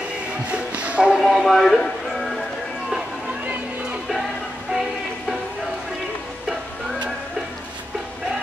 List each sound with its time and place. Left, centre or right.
0.5 s speech: right
1.3 s speech: centre